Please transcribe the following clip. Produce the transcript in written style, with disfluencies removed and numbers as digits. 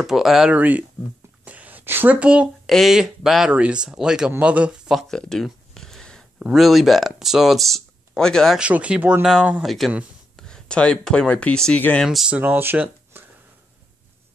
Triple A batteries like a motherfucker, dude. Really bad. So it's like an actual keyboard now. I can type, play my PC games and all shit.